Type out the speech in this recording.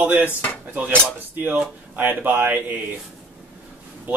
All this, I told you about the steel. I had to buy a